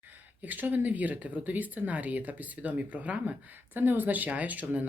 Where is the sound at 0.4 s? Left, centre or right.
Right.